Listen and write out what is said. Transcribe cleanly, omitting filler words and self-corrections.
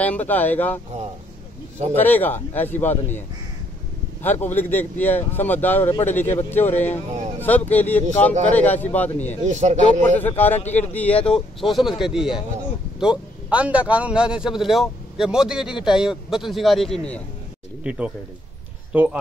Time बताएगा, हाँ, करेगा, ऐसी बात नहीं है। हर पब्लिक देखती है, समझदार हो रहे, पढ़े लिखे बच्चे हो रहे हैं, सबके लिए काम करेगा, ऐसी बात नहीं है। जो ऊपर से सरकार ने टिकट दी है तो सोच समझ के दी है। तो अंधा कानून न समझ लो कि मोदी की टिकट आई, बचन सिंह आर्य की नहीं है। टीटो खेड़ी। तो।